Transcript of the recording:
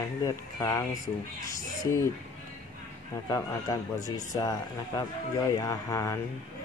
เลือดค้างสูบซีด นะครับ อาการปวดศีรษะนะครับ ย่อยอาหาร